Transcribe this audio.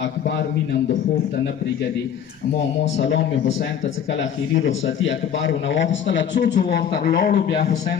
اکبر وینم د خوب ته نه پرېږدي. ما سلام حسین ته څه کله اخیری رخصتی اکبر ونه واخیستله، څو څو وار تر لاړو، بیا حسین.